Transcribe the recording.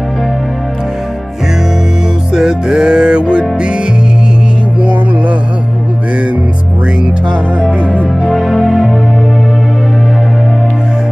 You said there would be warm love in springtime.